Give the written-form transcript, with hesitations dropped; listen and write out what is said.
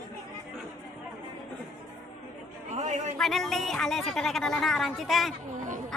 ᱯᱷᱟᱭᱱᱟᱞᱤ ᱟᱞᱮ ᱥᱮᱴᱮᱨ ᱟᱠᱟᱱᱟᱞᱮ ᱱᱟᱦᱟᱜ ᱨᱟᱺᱪᱤ ᱛᱮ᱾